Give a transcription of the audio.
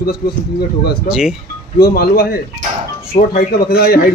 10 kilo something wait होगा इसका। जी। Pure Malwa है, शॉर्ट हाइट का बकरा है, हाइट।